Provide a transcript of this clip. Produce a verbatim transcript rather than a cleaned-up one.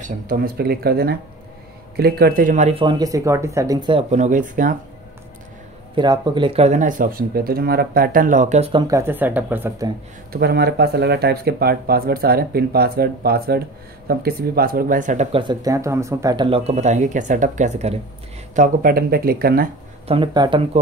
तो हम इस पर क्लिक कर देना है। क्लिक करते ही जो हमारी फ़ोन की सिक्योरिटी सेटिंग्स है ओपन हो गई इसके आप। फिर आपको क्लिक कर देना इस ऑप्शन पे। तो जो हमारा पैटर्न लॉक है उसको हम कैसे सेटअप कर सकते हैं, तो पर हमारे पास अलग अलग टाइप्स के पार्ट पासवर्ड्स आ रहे हैं, pin password, password. तो हम किसी भी पासवर्ड को सेटअप कर सकते हैं। तो हम इसको पैटर्न लॉक को बताएंगे क्या सेटअप कैसे करें। तो आपको पैटर्न पे क्लिक करना है। तो हमने पैटर्न को।